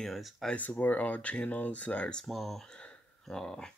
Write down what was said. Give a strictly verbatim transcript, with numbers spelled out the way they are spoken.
Anyways, I support all channels that are small. Uh,